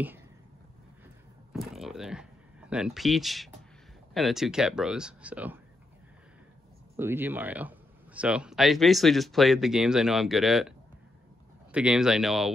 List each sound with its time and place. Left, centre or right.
1.5 s a sound: centre
4.1 s speech: centre
7.0 s speech: centre
11.7 s speech: centre